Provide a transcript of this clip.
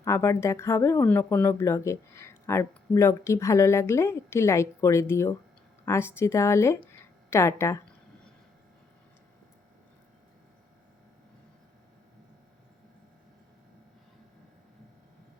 আবার দেখা হবে অন্য কোনো ব্লগে। আর ব্লগটি ভালো লাগলে একটি লাইক করে দিও। আসছি তাহলে, টাটা।